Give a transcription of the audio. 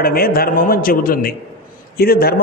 ధర్మం అని చెబుతుంది. ఇది ధర్మ.